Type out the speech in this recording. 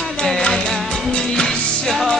一生。